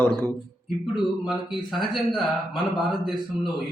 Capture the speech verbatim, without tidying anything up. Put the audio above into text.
వరకు? ఇప్పుడు మనకి సహజంగా మన భారతదేశంలో.